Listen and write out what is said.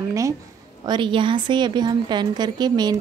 सामने, और यहाँ से ही अभी हम टर्न करके मेन।